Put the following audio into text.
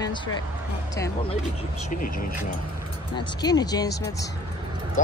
Men's right. Not 10. Well, maybe skinny jeans now. Not skinny jeans, but.